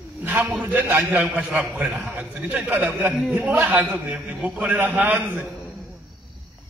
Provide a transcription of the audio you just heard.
Nta muntu je nangira yuko ashobora gukorera hanze. Nico gituma ndabwira nti ntimuba hanze mwebwe, mukorera hanze.